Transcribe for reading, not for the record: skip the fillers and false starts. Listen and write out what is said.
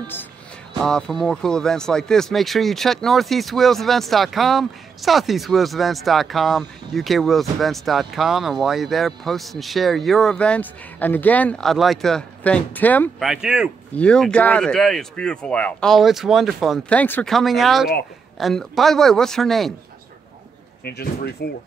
For more cool events like this, make sure you check northeastwheelsevents.com, southeastwheelsevents.com, ukwheelsevents.com, and while you're there, post and share your events. And again, I'd like to thank Tim. Thank you. Enjoy You got it. the day. It's beautiful out. Oh, it's wonderful. And thanks for coming out. You're welcome. And by the way, what's her name? Engine 34.